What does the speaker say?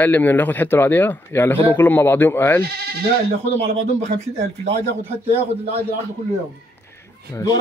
أقل من اللي ياخد حتة لوحديها، يعني اللي ياخدهم كلهم مع بعضهم أقل. لا، اللي ياخدهم على بعضهم ب 50,000، اللي عايز ياخد حتة ياخد، اللي عايز العرض كله ياخده. ماشي.